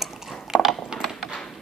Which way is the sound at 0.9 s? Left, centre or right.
Right.